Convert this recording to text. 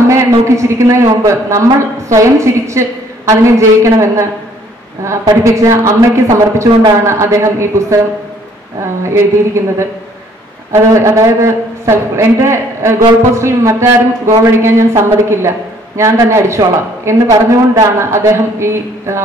നമ്മെ നോക്കി ചിരിക്കുന്നതിന് മുമ്പ് നമ്മൾ സ്വയം ചിരിച്ച് അതിനെ ജയിക്കണമെന്ന് പഠിപ്പിച്ച അമ്മയ്ക്ക് സമർപ്പിച്ചുകൊണ്ടാണ് അദ്ദേഹം ഈ പുസ്തകം എഴുതിയിരിക്കുന്നത്. അതായത് സെൽഫ്, എന്റെ ഗോൾ പോസ്റ്റിൽ മറ്റാരും ഗോൾ അടിക്കാൻ ഞാൻ സമ്മതിക്കില്ല, ഞാൻ തന്നെ അടിച്ചോളാം എന്ന് പറഞ്ഞുകൊണ്ടാണ് അദ്ദേഹം ഈ